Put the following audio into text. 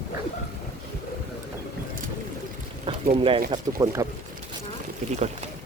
ลมแรงครับทุกคนครับ ไปดีก่อน